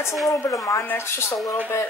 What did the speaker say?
It's a little bit of my mix, just a little bit.